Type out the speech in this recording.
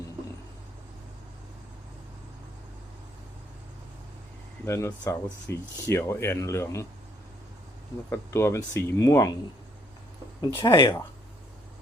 ไดโนเสาร์สีเขียวแอนเหลือง แล้วก็ตัวเป็นสีม่วง มันใช่เหรอ?